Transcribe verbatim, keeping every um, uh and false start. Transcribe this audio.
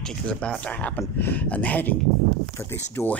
Is about to happen, and heading for this door.